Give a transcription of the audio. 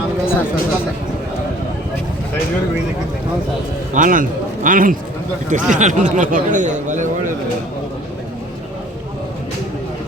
5,000 1000 తగ్గింది. ఆనంద్ ఆనంద్.